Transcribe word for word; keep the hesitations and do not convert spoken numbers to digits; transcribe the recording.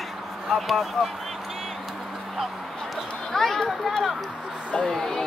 Up, up, up. Oh.